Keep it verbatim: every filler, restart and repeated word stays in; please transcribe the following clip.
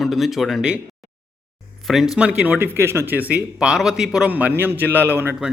ఉంటుంది, చూడండి. ఫ్రెండ్స్, మనకి నోటిఫికేషన్ వచ్చేసి పార్వతీపురం మన్యం జిల్లాలో ఉన్నటువంటి.